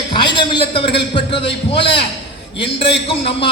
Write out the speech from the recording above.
காயிதே மில்லத்தவர்கள் பெற்றதை போல இன்றைக்கும் நம்ம.